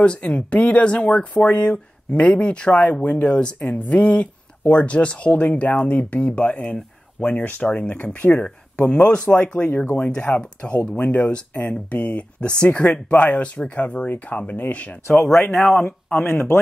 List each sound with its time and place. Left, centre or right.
0.0 s speech: left
9.7 s speech: left
9.9 s speech: left
11.0 s speech: left
15.1 s speech: centre
16.1 s speech: left